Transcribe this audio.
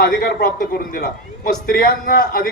अधिकार प्राप्त करून दिला. मग स्त्रियांना अधिकार.